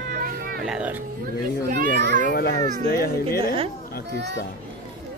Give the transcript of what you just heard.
Hablador. Le dije un día, me llevo las estrellas y mire, aquí está.